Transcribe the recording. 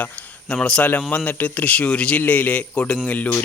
നമ്മുടെ സ്ഥലം വന്നിട്ട് തൃശ്ശൂർ ജില്ലയിലെ കൊടുങ്ങല്ലൂർ.